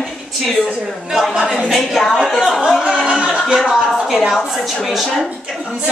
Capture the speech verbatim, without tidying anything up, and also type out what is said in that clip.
to like make out. It's a get in, get off, get out situation.